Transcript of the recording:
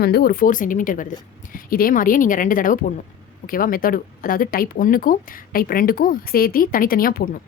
வந்து ஒரு 4 சென்டிமீட்டர் வருது. இதே மாதிரியே நீங்கள் 2 தடவை போடணும். ஓகேவா? மெத்தடு அதாவது டைப் 1க்கும் டைப் 2க்கும் சேர்த்து தனித்தனியாக போடணும்.